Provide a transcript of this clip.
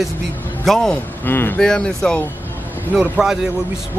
Be gone. You feel me? So, you know, the project where we